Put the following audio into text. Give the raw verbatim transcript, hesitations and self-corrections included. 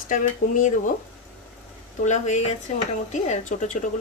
এবার কমিয়ে দেবো, তোলা হয়ে গেছে মোটামুটি। আর ছোটো ছোটোগুলো।